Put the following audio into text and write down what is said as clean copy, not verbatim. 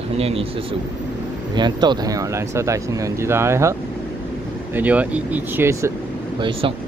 645，现在豆藤啊，蓝色带新人机大来喝，61174回送。